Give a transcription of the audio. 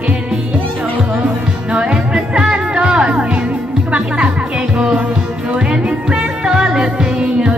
Querido, no expresando bien, hindi ko makita kego. No en mi cuento le tengo.